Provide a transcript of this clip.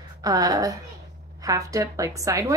Half dip like sideways.